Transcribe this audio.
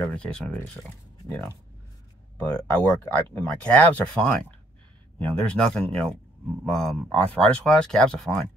Whatever the case may be. So, you know, but I work, my calves are fine. You know, there's nothing, you know, arthritis wise, calves are fine.